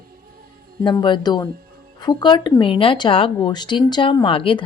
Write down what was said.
Number 2, फुकट मिळण्याच्या गोष्टींच्या मागे.